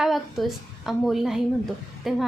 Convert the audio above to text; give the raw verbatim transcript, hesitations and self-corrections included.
वागतोस? अमोल नाही म्हणतो. तेव्हा.